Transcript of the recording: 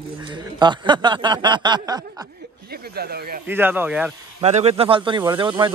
ये कुछ ज्यादा हो गया, ये ज्यादा हो गया यार। मैं देखो इतना फालतू नहीं बोल रहा, देखो तुम्हारे।